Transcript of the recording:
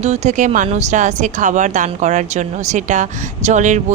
দূর থেকে মানুষরা আসে খাবার দান করার জন্য, সেটা জলের।